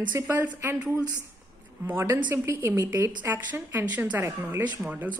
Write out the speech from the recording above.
Principles and rules. Modern simply imitates action. Ancients are acknowledged models.